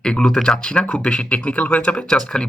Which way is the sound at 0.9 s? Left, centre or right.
Left.